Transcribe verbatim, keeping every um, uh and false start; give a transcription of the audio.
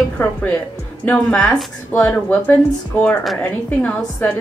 Appropriate. No masks, blood, weapons, gore, or anything else that